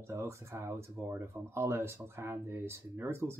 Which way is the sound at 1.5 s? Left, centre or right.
Right.